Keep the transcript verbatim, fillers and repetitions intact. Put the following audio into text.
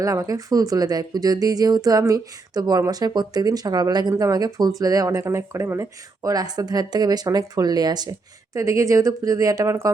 আমাকে ফুল তুলে দেয়। পুজো দিই যেহেতু আমি, তো বরমশাই প্রত্যেকদিন সকালবেলা কিন্তু আমাকে ফুল তুলে দেয় অনেক অনেক করে, মানে ও রাস্তার ধারের থেকে বেশ অনেক ফুল নিয়ে আসে। তো এদিকে যেহেতু পুজো দেওয়াটা আমার কম।